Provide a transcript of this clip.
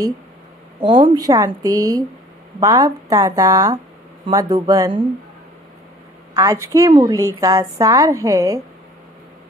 ओम शांति। बाप दादा मधुबन। आज की मुरली का सार है।